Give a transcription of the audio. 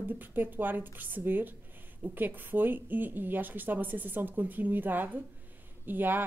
De perpetuar e de perceber o que é que foi, e acho que isto é uma sensação de continuidade e há.